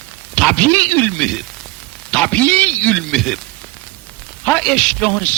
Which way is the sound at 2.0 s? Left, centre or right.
Left.